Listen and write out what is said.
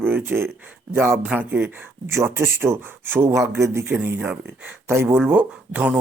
রয়েছে যা আপনাকে যথেষ্ট সৌভাগ্যের দিকে নিয়ে যাবে। তাই বলবো ধনু।